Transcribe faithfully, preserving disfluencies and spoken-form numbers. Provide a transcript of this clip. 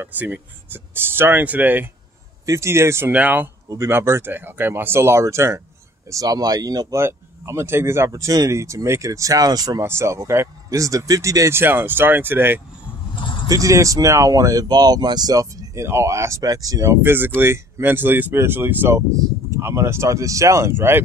Can see me. So starting today, fifty days from now will be my birthday, okay? My solar return. And so I'm like, you know what? I'm gonna take this opportunity to make it a challenge for myself, okay? This is the fifty day challenge starting today. fifty days from now, I wanna evolve myself in all aspects, you know, physically, mentally, spiritually. So I'm gonna start this challenge, right?